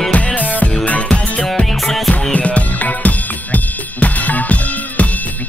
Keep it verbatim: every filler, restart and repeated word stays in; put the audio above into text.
Better, do it faster, makes us stronger.